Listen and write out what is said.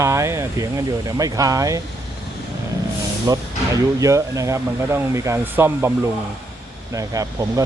ายเถียงกันอยู่เนี่ยไม่ขาย รถอายุเยอะนะครับ มันก็ต้องมีการซ่อมบำรุง นะครับ ผมก็